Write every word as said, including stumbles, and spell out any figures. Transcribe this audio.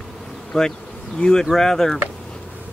But you would rather